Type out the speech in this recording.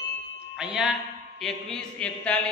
અહીંયા 21, 41.